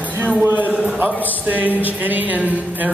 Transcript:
You would upstage any and